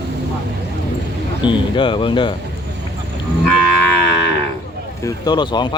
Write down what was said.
นี่เด้อเบิ่งเด้อ ถือตัวละ